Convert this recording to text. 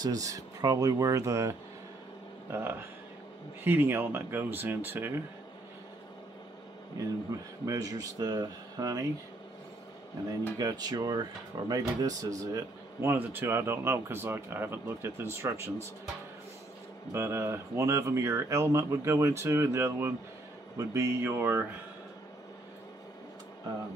This is probably where the heating element goes into and measures the honey. And then you got your, or maybe this is it, one of the two, I don't know because I haven't looked at the instructions. But one of them your element would go into, and the other one would be your